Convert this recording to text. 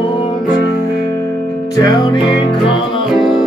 Down in Kalaloch.